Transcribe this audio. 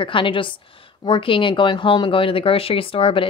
You're kind of just working and going home and going to the grocery store, but